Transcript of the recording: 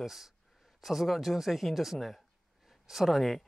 です。さすが純正品ですね。さらに。